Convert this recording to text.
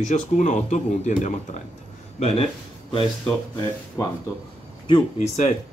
Ciascuno, 8 punti, andiamo a 30. Bene, questo è quanto. Più i 7.